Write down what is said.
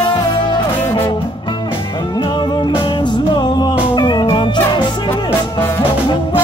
Another man's love on the run. Try to sing this.